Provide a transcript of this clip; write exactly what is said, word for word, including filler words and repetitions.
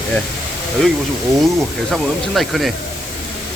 예. 여기 보시면, 오우, 해삼은 엄청나게 크네.